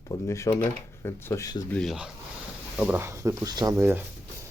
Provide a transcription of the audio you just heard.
Podniesiony, więc coś się zbliża. Dobra, wypuszczamy je.